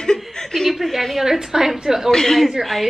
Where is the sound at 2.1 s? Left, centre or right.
Centre.